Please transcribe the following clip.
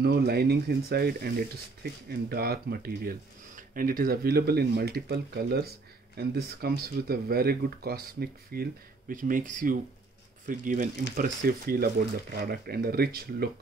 No linings inside, and it is thick and dark material, and it is available in multiple colors, and this comes with a very good cosmic feel, which makes you give an impressive feel about the product and a rich look.